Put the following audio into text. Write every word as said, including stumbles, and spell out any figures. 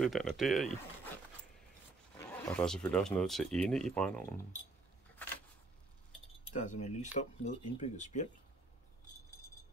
Den er deri. Og der er selvfølgelig også noget til inde i brændeovnen. Der er simpelthen en lille stump med indbygget spjæld.